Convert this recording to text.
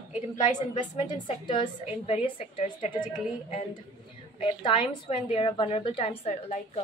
It implies investment in sectors, in various sectors strategically, and at times when there are vulnerable times like